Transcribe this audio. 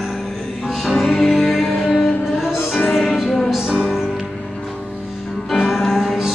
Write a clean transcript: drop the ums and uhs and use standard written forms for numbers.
Hear the Savior sing. My